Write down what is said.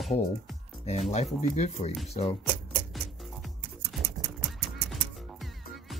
Hole, and life will be good for you. So.